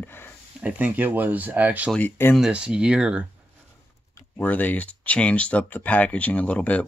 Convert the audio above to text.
I think it was actually in this year where they changed up the packaging a little bit.